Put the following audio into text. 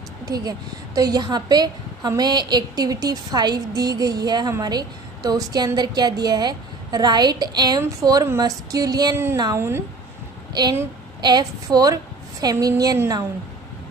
ठीक है, तो यहाँ पे हमें एक्टिविटी 5 दी गई है हमारी। तो उसके अंदर क्या दिया है, write M for masculine noun and F for feminine noun.